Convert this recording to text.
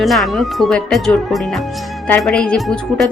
জন্য আমিও খুব একটা জোর করি না। তারপরে এই যে পুচকুটা।